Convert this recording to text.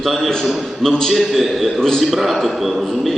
Питання, щоб навчити, розібрати то, розумієте?